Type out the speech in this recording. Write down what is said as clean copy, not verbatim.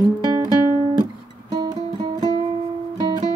(no speech)